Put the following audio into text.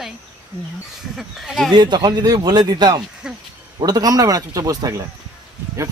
যদি তখন যদি আমি বলে দিতাম, ওটা তো কামড়াবে না চুপচাপ বসে থাকলে।